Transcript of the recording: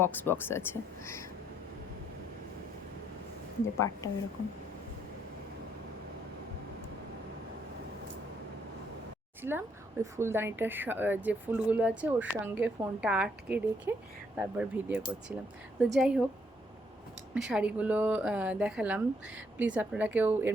Box box আছে, যে পাটটা এরকম ছিলাম। ওই ফুলদানিটার যে ফুলগুলো আছে ওর সঙ্গে ফোনটা আটকে রেখে তারপর ভিডিও করছিলাম। তো যাই হোক, শাড়িগুলো দেখালাম। প্লিজ আপনারা কেউ এর